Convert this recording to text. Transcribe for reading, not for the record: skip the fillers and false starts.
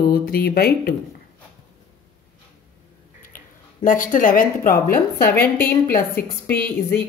3 by 2. Next 11th problem, 17 plus 6p is